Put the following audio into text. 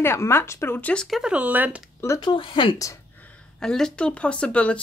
Out much, but it'll just give it a little hint, a little possibility.